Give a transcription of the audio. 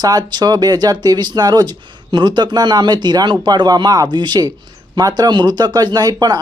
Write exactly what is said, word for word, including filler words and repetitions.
સાત છ બે હજાર ત્રેવીસના રોજ મૃતકના નામે ધિરાણ ઉપાડવામાં આવ્યું છે. માત્ર મૃતક જ નહીં પણ.